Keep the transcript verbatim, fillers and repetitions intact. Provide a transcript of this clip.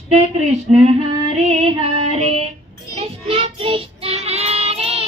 Krishna Krishna Hare Hare. Krishna Krishna Hare.